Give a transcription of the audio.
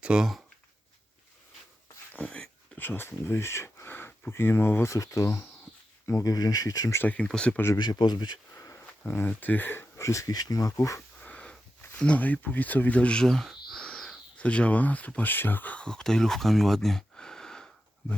To trzeba stąd wyjść. Póki nie ma owoców, to mogę wziąć i czymś takim posypać, żeby się pozbyć tych wszystkich ślimaków. No i póki co widać, że zadziała. Tu patrzcie, jak koktajlówka mi ładnie.